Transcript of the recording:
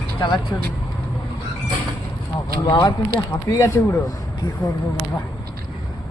চালাচ্ছ। বাবা কিন্তু হাঁপিয়ে গেছে পুরো। কি করবো বাবা?